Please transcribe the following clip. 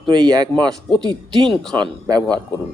এই এক মাস প্রতিদিন খান, ব্যবহার করুন।